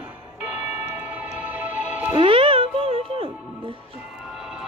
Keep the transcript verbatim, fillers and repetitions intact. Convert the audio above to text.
Yeah, I can, I can.